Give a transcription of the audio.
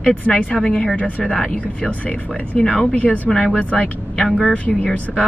It's nice having a hairdresser that you could feel safe with, you know, because when I was like younger a few years ago,